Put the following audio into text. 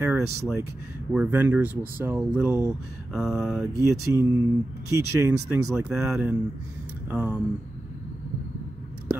Paris, like where vendors will sell little guillotine keychains, things like that, and